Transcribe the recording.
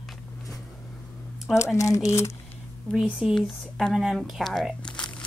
Oh, and then the Reese's M&M carrot.